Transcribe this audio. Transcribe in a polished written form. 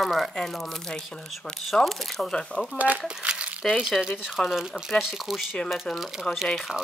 En dan een beetje een soort zand. Ik zal hem zo even openmaken. Dit is gewoon een plastic hoesje met een roze gouden.